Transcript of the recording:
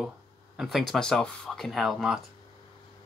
And think to myself, fucking hell, Matt.